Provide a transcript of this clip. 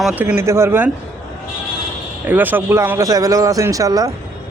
আমার থেকে নিতে পারবেন। এগুলো সবগুলো আমার কাছে অ্যাভেলেবল আছে ইনশাল্লাহ।